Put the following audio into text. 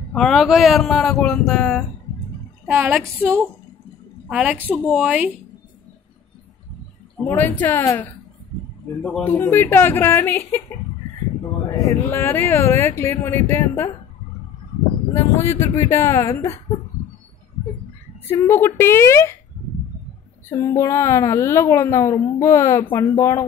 அழகாக ஏறினான குழந்தை. Alex Alex பாய் முடிஞ்சா தும்பிட்டா கிராணி. எல்லாரையும் ஒரே க்ளீன் பண்ணிட்டே இருந்தா. இந்த மூஞ்சி திருப்பிட்டா. இந்த சிம்பு குட்டி, சிம்புலாம் நல்ல குழந்தை, ரொம்ப பண்பான.